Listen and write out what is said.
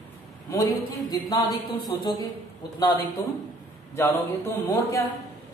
More you think, जितना अधिक तुम सोचोगे उतना अधिक तुम जानोगे। तो मोर क्या है?